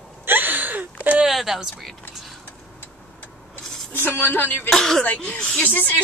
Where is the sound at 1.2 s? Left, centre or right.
Centre.